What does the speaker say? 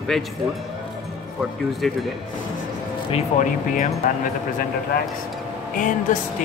Veg food for Tuesday today. 3:40 p.m. Done with the presenter tracks in the